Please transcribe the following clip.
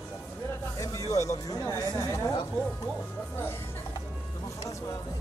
MBU I love you.